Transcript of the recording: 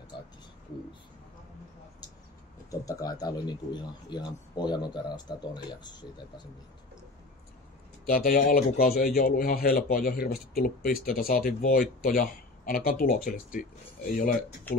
Kaikki 6. Et totta kai tämä oli niinku ihan pohjanoteraus tämä toinen jakso, siitä ei pääse mihinkään. Tämä teidän alkukausi ei ole ollut ihan helppoa ja hirveästi tullut pisteitä, saatiin voittoja. Ainakaan tuloksellisesti ei ole.